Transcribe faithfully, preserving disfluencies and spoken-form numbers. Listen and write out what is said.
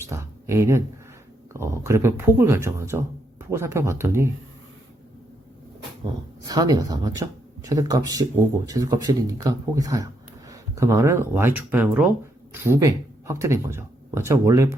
A는 어, 그래프의 폭을 결정하죠. 폭을 살펴봤더니 어, 사네요, 사. 맞죠? 최대값이 오고 최소값이 일이니까 폭이 사야. 그 말은 y축 방향으로 두 배 확대된 거죠. 맞죠? 원래.